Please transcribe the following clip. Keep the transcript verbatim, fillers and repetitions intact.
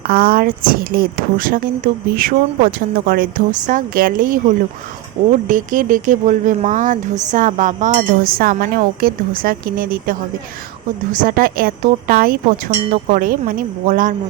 আর ছেলে ধোসা কিন্তু ভীষণ পছন্দ করে। ধোসা গেলেই হলো, ও ডেকে ডেকে বলবে মা ধোসা, বাবা ধোসা, মানে ওকে ধোসা কিনে দিতে হবে। ও ধোসাটা এতটাই পছন্দ করে মানে বলার মতো।